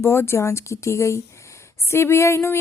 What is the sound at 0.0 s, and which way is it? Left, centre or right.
A woman's voice, left.